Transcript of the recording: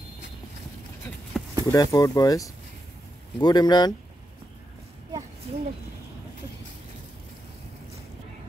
Good effort, boys. Good, Imran. Yeah.